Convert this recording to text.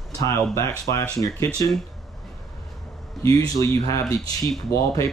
Tile backsplash in your kitchen. Usually you have the cheap wallpaper.